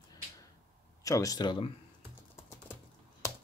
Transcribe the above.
Çalıştıralım.